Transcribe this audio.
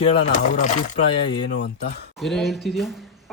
ಕೇಳೋಣ ಅವ್ರ ಅಭಿಪ್ರಾಯ ಏನು ಅಂತ. ಏನೋ ಹೇಳ್ತಿದ್ಯಾ?